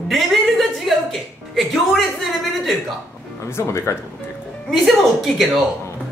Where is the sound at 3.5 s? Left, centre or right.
Left.